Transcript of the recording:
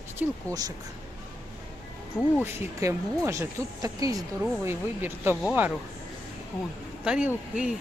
Стіл кошик. Пуфіки, боже, тут такий здоровий вибір товару. Вон, тарілки.